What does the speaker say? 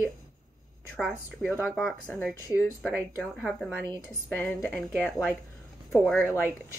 Trust RealDog Box and their chews, but I don't have the money to spend and get like four like